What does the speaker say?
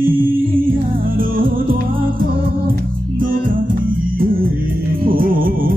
也落大雨，落到你的铺。